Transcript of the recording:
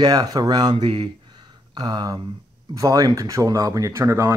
Death around the volume control knob when you turn it on.